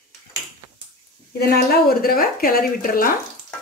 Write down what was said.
இதை நல்லா ஒரு தடவை கிளறி விட்டுறலாம்.